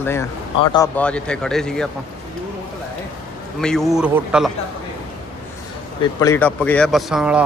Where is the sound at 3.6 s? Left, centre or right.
Centre.